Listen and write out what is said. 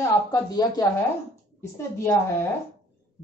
आपका दिया क्या है, इसने दिया है।